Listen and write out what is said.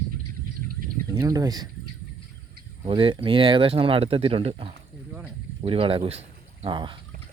മീനുണ്ട് ഗൈസ്. അപ്പോൾ ഇത് മീൻ ഏകദേശം നമ്മൾ അടുത്തെത്തിയിട്ടുണ്ട്. ഒരുപാടാ ഗൈസ്. ആ.